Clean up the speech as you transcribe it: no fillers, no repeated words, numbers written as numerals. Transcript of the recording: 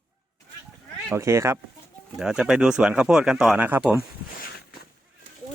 โอเคครับ เดี๋ยวจะไปดูสวนข้าวโพดกันต่อนะครับผม